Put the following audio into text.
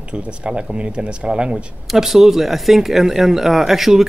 to the Scala community and the Scala language. Absolutely. I think, and actually